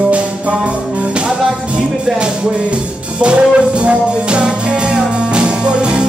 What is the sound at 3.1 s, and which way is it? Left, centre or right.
Music, right.